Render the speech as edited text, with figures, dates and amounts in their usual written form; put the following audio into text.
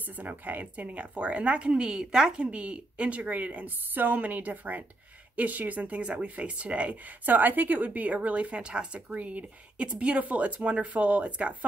Isn't okay and standing up for it. And that can be integrated in so many different issues and things that we face today. So I think it would be a really fantastic read. It's beautiful. It's wonderful. It's got fun.